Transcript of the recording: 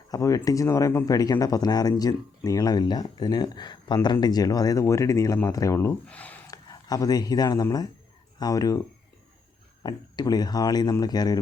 അപ്പോൾ 8 ഇഞ്ച് എന്ന് പറയുമ്പം പേടിക്കേണ്ട, 16 ഇഞ്ച് നീളമില്ല, ഇതിന് 12 ഇഞ്ചേ ഉള്ളൂ. അതായത് ഒരടി നീളം മാത്രമേ ഉള്ളൂ. അപ്പോൾ ദേ ഇതാണ് നമ്മളെ ആ ഒരു അടിപൊളി ഹാളിൽ നമ്മൾ കയറിയ ഒരു.